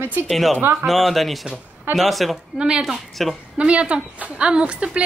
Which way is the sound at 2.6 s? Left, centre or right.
Centre.